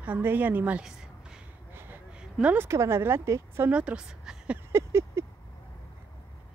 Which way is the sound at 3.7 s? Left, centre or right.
Centre.